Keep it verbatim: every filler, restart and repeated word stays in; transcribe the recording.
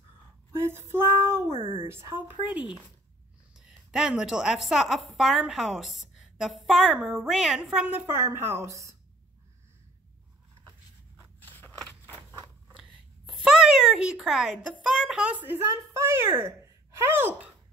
With flowers. How pretty. Then little F saw a farmhouse. The farmer ran from the farmhouse. Fire, he cried. The farmhouse is on fire. Help!